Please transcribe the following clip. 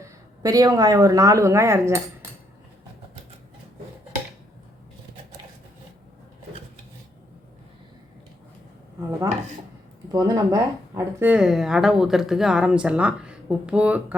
பெரிய வெங்காயம் ஒரு 4 வெங்காயம் அரிஞ்சேன். அவ்வளோதான். இப்போ வந்து நம்ம அடுத்து அடை ஊற்றுறதுக்கு ஆரம்பிச்சிடலாம். உப்பு.